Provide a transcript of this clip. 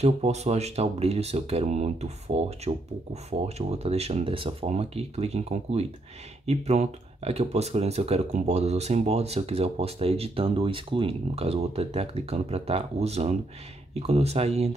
Que eu posso ajustar o brilho se eu quero muito forte ou pouco forte. Eu vou estar deixando dessa forma aqui, clique em concluído. E pronto, aqui eu posso escolher se eu quero com bordas ou sem bordas. Se eu quiser eu posso estar editando ou excluindo. No caso eu vou estar clicando para estar usando. E quando eu sair,